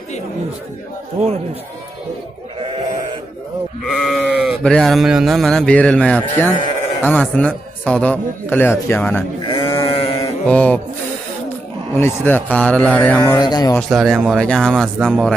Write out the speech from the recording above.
To'g'ri berishdi. 1,5 milliondan mana berilmayapti ekan. Hammasini savdo qilyapti ekan mana. Xo'p. Uni ichida qarilari ham bor ekan, yoshlari ham bor ekan, hammasidan bor.